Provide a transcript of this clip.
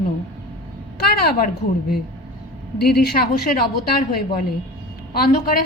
কারা আবার ঘুরবে? দিদি সাহসের অবতার হয়ে বলে। অন্ধকারে।